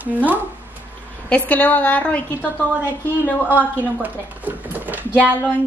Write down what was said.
No. Es que luego agarro y quito todo de aquí y luego, oh, aquí lo encontré. Ya lo